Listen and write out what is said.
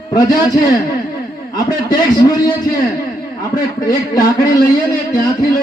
પ્રજા છે, આપણે ટેક્સ ભરીએ છીએ. આપણે એક ટાંકણી લઈએ ને ત્યાંથી.